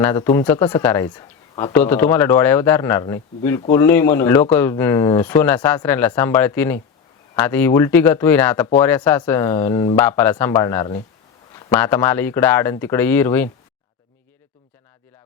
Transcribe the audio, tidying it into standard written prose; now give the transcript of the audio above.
आता तुमचं कसं करायचं? तो तर तुम्हाला डोळ्यावर धरणार नाही. बिलकुल नाही म्हण. लोक सोना सासऱ्यांना सांभाळती नाही. आता ही उलटी गत होईन. आता पोऱ्या सास बापाला सांभाळणार नाही. मग आता मला इकडं आडन तिकडे ईर होईन. मी गेले तुमच्या नादी.